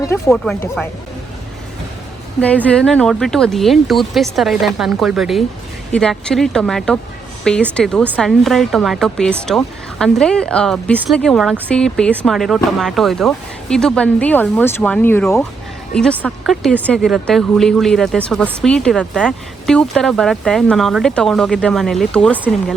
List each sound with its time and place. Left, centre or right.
0.0 s speech: centre
2.4 s speech: centre